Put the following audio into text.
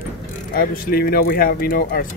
Obviously, we have, our